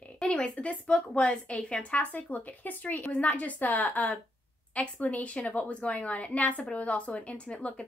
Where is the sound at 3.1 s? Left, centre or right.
Left.